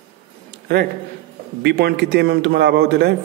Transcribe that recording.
Right? B point किती mm तुम्हाला above दिला आहे?